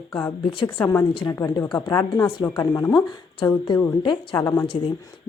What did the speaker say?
ఒక భిక్షకు సంబంధించినటువంటి ఒక ప్రార్థనా శ్లోకాన్ని మనము చదువుతూ ఉంటే చాలా మంచిది.